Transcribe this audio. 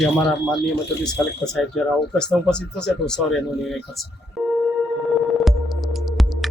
અમારા માનનીય મદદનીશ કલેક્ટર સાહેબ જ્યારે આવો પ્રશ્ન ઉપસ્થિત થશે તો સર એનો નિર્ણય કરશે.